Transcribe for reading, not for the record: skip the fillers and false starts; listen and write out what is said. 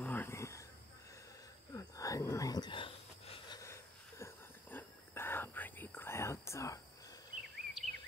Morning. How pretty clouds are.